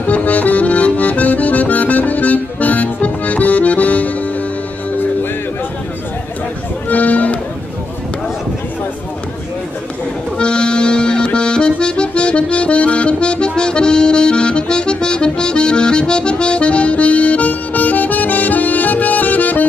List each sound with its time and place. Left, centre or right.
0.0 s accordion: left
6.9 s music: left
10.3 s accordion: centre; by 19.7 s left